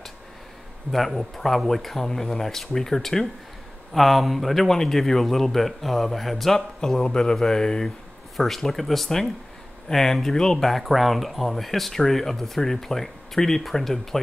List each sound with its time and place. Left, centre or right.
0.9 s speech: centre